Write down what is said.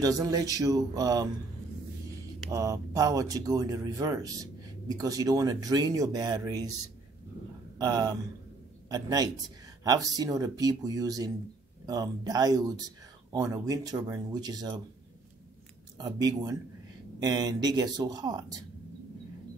Doesn't let you power to go in the reverse, because you don't want to drain your batteries at night. I've seen other people using diodes on a wind turbine, which is a big one, and they get so hot.